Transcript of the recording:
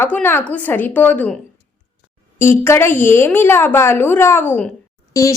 నాకు సరిపోదు. ఇక్కడ ఏమి లాభాలు రావు. ఈ.